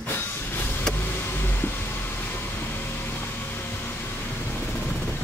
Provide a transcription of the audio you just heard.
(no speech)